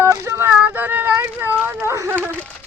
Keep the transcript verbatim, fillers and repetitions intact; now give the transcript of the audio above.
সবসময় আদরে রাখছে।